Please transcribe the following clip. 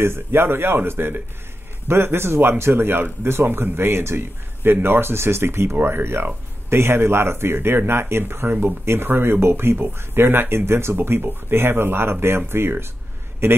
Listen, y'all know, y'all understand it. But this is what I'm telling y'all. This is what I'm conveying to you. That narcissistic people right here, y'all, they have a lot of fear. They're not impermeable people. They're not invincible people. They have a lot of damn fears. And they